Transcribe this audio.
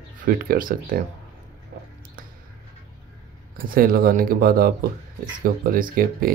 Fit कर सकते हैं। इसे लगाने के बाद आप इसके ऊपर इसके पेच।